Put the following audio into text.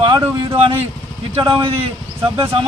వాడు వీడు అని తిట్టడం ఇది సభ్య.